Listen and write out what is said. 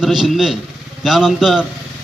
शिंदे, त्यानंतर.